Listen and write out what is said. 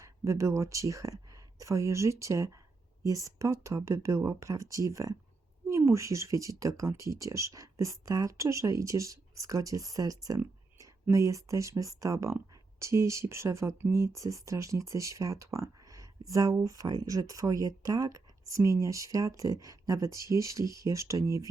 by było ciche. Twoje życie jest po to, by było prawdziwe. Nie musisz wiedzieć, dokąd idziesz. Wystarczy, że idziesz w zgodzie z sercem. My jesteśmy z Tobą, cisi przewodnicy, strażnicy światła. Zaufaj, że Twoje tak zmienia światy, nawet jeśli ich jeszcze nie